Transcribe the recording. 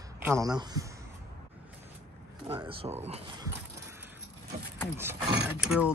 I don't know. All right, so I drilled.